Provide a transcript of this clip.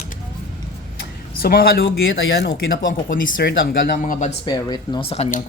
So mga kalugit, ayan, okay na po ang kuko ni Sir. Tanggal ng mga bad spirit, no, sa kanyang